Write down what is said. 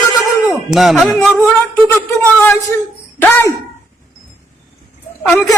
কথা বলবো? না, না। আমি মরবো না, তোদের তো মরা হয়েছিল তাই আমি কি।